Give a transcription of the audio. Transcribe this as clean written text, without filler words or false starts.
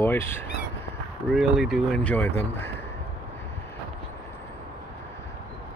Boys really do enjoy them.